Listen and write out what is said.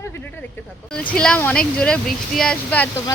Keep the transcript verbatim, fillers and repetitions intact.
ভিডিওটা দেখতে থাকো। বলছিলাম অনেক জোরে বৃষ্টি আসবে, আর তোমরা।